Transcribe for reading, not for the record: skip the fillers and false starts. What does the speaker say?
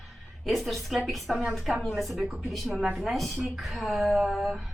Jest też sklepik z pamiątkami, my sobie kupiliśmy magnesik.